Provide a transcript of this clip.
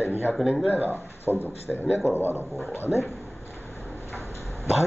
200年ぐらいは存続したよね、この和の号はね。